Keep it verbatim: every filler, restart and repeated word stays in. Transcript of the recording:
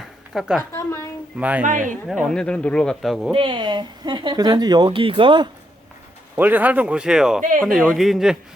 Kakak. Kakak main. Main. Main. 그냥 언니들은 놀러 갔다고. 네. 그래서 이제 여기가 원래 살던 곳이에요. 근데 네, 네. 여기 이제.